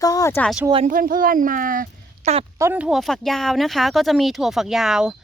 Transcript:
ก็จะชวนเพื่อนๆมาตัดต้นถั่วฝักยาวนะคะ ก็จะมีถั่วฝักยาว